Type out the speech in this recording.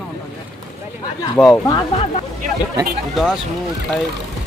वाह। उदास मुंह उठाए।